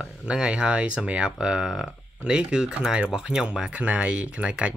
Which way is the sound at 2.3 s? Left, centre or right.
Centre.